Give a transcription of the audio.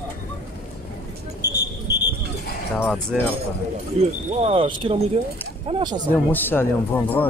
تاع تزير. واش كي راهم يديروا؟ علاش؟ اليوم وش اليوم vendredi.